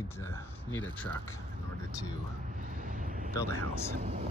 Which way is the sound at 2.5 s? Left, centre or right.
Right.